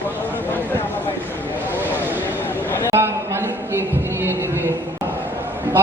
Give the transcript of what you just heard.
তার মালিককে ফিরিয়ে দেবে।